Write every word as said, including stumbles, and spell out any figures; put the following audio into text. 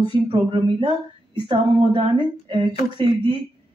Film programıyla İstanbul Modern'in e, çok sevdiği